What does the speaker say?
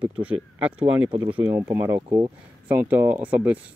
Którzy aktualnie podróżują po Maroku. Są to osoby